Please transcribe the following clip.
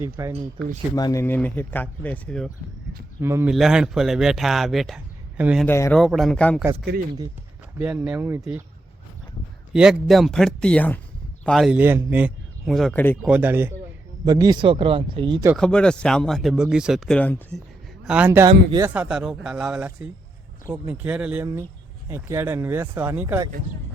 ભાઈની તુલસી માને ને એને હિરકા કરે છે. જો મમ્મી લહણ ફોલે બેઠા બેઠા. અમે હતા રોપડાનું કામકાજ કરીએ ને બેન ને હું થી એકદમ ફરતી આમ પાળી લે ને હું તો ઘડીક કોદાળીએ બગીચો કરવાનો છે. એ તો ખબર જ છે, આમાં બગીચો જ કરવાનો છે. આ અંધા અમે વેસાતા રોપડા લાવેલા છે કોકની ઘેરેલી એમની એ કેડે ને વેસવા નીકળે કે.